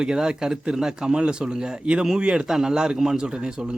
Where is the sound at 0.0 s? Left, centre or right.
Centre.